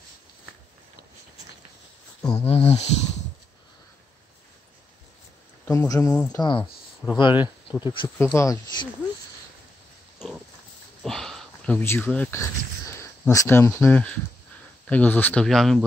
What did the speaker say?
O. To możemy, tak, rowery tutaj przyprowadzić. Prawdziwek. Następny. Tego zostawiamy, bo